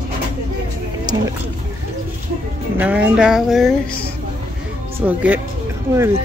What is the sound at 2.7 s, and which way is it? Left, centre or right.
Speech, centre.